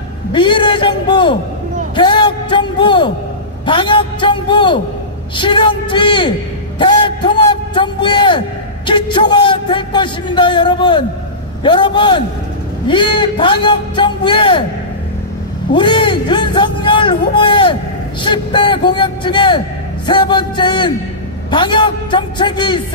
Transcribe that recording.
미래정부, 개혁정부, 방역정부, 실용주의, 대통합정부의 기초가 될 것입니다. 여러분, 이 방역정부에 우리 윤석열 후보의 10대 공약 중에 세 번째인 방역정책이 있습니다.